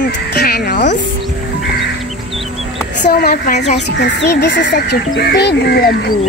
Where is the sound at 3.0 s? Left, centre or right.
Left.